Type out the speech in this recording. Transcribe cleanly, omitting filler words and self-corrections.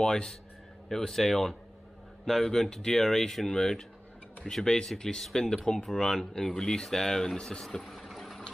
Twice, it will say on. Now we're going to deaeration mode, which will basically spin the pump around and release the air in the system.